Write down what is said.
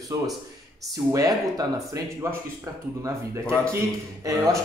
Pessoas, se o ego tá na frente, eu acho que isso para tudo na vida. É que aqui, tudo, eu acho.